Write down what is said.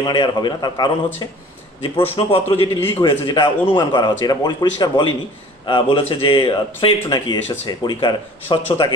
MRA আর হবে না। তার কারণ হচ্ছে যে প্রশ্নপত্র যেটি লিক হয়েছে, যেটা অনুমান করা হচ্ছে, এটা পরিষ্কার বলেনি, বলেছে যে থ্রেট নাকি এসেছে পরীক্ষার স্বচ্ছতাকে।